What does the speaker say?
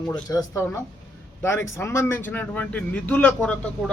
కూడా చేస్తూ ఉన్నాం. దానికి సంబంధించినటువంటి నిధుల కొరత కూడా.